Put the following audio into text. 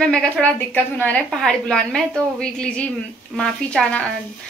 मैं का थोड़ा दिक्कत होना है पहाड़ी बुलान में, तो वीकली जी माफ़ी चाहना।